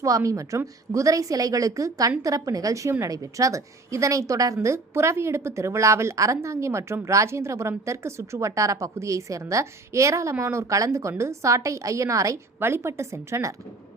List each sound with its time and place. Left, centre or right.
0.0 s a woman's voice: right
12.5 s a woman's voice: right